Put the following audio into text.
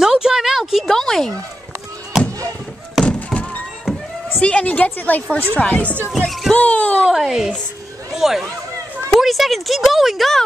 No timeout, keep going. See, and he gets it like first try. Boy! Boy. 40 seconds, keep going, go!